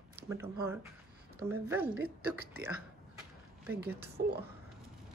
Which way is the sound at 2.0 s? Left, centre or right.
Right.